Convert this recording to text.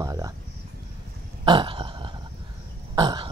आगा।